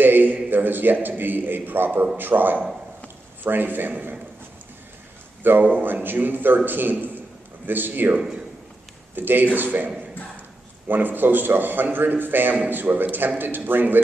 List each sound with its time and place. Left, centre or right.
0.0 s a man's voice: right
5.4 s a man's voice: right
10.9 s a man's voice: right